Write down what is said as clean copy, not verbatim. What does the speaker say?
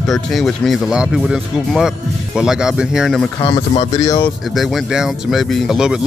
13, which means a lot of people didn't scoop them up. But like I've been hearing them in comments in my videos, if they went down to maybe a little bit